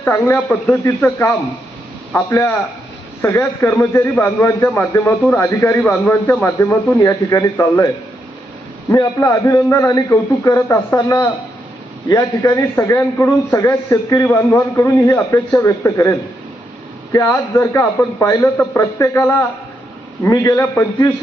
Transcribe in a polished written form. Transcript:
चांगल्या पद्धतीचं काम आपल्या सगळ्याच कर्मचारी बांधवांच्या माध्यमातून, अधिकारी बांधवांच्या माध्यमातून या ठिकाणी चाललंय. मी आपलं अभिनंदन आणि कौतुक करत असताना या ठिकाणी सगळ्यांकडून, सगळ्या शेतकरी बांधवांकडून ही अपेक्षा व्यक्त करेल की आज जर का आपण पाहिलं तर प्रत्येकाला मी गेल्या 25